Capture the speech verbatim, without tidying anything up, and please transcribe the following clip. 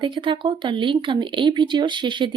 দেখে থাকো, তার লিঙ্ক আমি এই ভিডিওর শেষে।